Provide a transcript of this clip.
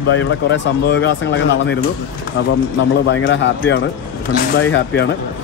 ഇവിടെ കുറേ സംഭവവികാസങ്ങളൊക്കെ നടന്നിരുന്നു. അപ്പം നമ്മൾ ഭയങ്കര ഹാപ്പിയാണ്, സഞ്ജിത് ഭായി ഹാപ്പിയാണ്.